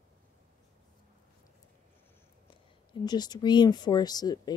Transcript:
And just reinforce it.